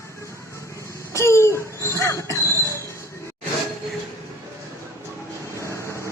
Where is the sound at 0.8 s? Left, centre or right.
Left.